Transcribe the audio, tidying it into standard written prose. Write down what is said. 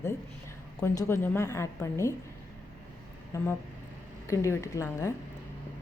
கொஞ்சம் கொஞ்சமாக ஆட் பண்ணி நம்ம கிண்டி விட்டுக்கலாங்க.